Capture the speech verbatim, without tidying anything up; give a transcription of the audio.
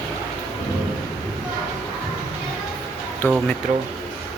તો મિત્રો.